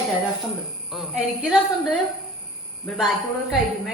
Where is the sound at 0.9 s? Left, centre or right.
Centre.